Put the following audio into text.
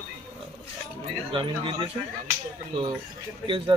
জামিন দিয়ে দিয়েছেন। তো কেস।